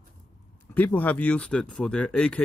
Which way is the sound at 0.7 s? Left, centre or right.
Centre.